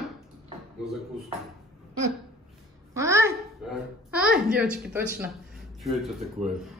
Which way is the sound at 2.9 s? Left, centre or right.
Centre.